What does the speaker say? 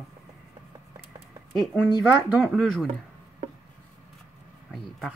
Et on y va dans le jaune. Voyez, par